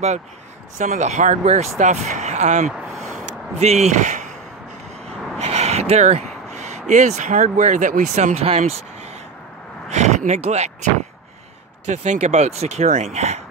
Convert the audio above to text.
About some of the hardware stuff. There is hardware that we sometimes neglect to think about securing.